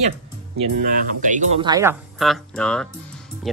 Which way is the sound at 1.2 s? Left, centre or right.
Right.